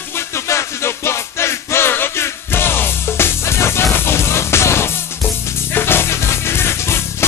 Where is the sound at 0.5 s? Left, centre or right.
Left.